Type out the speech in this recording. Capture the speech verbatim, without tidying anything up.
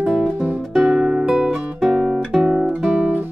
(no speech)